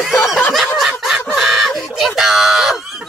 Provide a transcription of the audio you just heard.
Tito!